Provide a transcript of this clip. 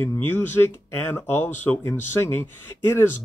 In music and also in singing. It is.